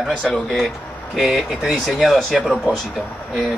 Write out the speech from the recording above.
No es algo que esté diseñado así a propósito.